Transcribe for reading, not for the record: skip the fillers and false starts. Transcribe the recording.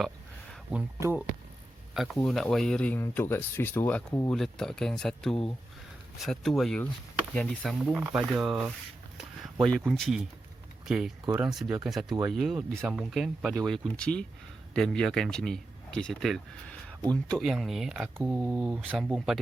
Untuk aku nak wiring untuk kat switch tu, aku letakkan satu wire yang disambung pada wire kunci. Okey, korang sediakan satu wire disambungkan pada wire kunci dan biarkan macam ni. Okey, settle. Untuk yang ni aku sambung pada